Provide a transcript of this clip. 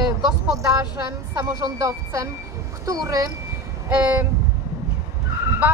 Gospodarzem, samorządowcem, który